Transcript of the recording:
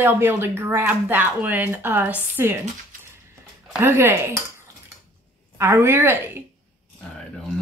I'll be able to grab that one soon. Okay. Are we ready? I don't know.